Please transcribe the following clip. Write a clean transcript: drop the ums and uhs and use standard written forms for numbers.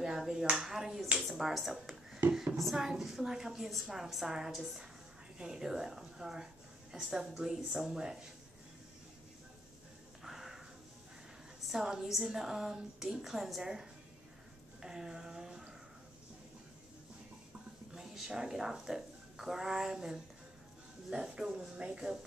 Video on how to use this bar soap. Sorry if you feel like I'm getting smart. I'm sorry. I can't do it. I'm sorry. That stuff bleeds so much. So I'm using the deep cleanser. Making sure I get off the grime and leftover makeup.